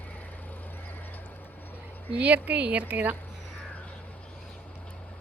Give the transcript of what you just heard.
இயற்கை இயற்கை தான்.